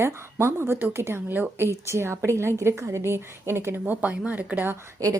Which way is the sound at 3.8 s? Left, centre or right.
Centre.